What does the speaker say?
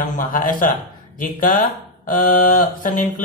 Maha Esa. Jika Senin.